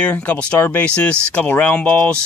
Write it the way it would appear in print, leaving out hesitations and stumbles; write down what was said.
A couple star bases, a couple round balls.